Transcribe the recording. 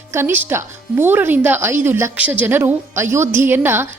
ಕನಿಷ್ಠ 3ರಿಂದ 5 ಲಕ್ಷ ಜನರು ಅಯೋಧ್ಯೆಯನ್ನ